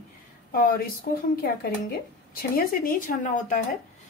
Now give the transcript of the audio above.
और इसको हम क्या करेंगे, छनिया से नहीं छानना होता है।